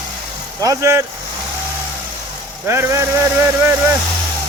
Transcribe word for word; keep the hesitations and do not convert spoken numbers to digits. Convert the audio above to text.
Gaz ver. Ver ver ver ver ver ver.